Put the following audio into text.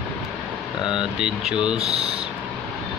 Date juice.